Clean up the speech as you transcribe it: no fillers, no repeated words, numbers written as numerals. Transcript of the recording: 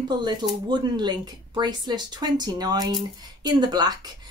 Simple little wooden link bracelet, 29 in the black.